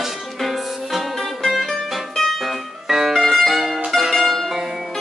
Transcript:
Como eu sou.